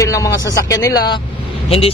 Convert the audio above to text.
Ng mga sasakyan nila, hindi.